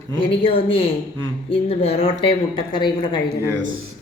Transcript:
എനിക്ക് തോന്നിയേ ഇന്ന് പൊറോട്ടയും മുട്ടക്കറിയും കൂടെ കഴിക്കണം.